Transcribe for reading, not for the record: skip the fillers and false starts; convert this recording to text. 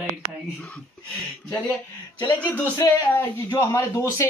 खाएंगे। चलिए चलिए जी, दूसरे जो हमारे दोस्त है।